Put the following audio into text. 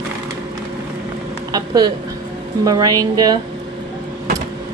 I put moringa.